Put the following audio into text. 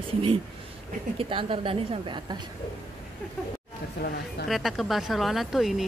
Sini kita antar Dani sampai atas. Barcelona. Kereta ke Barcelona tuh ini.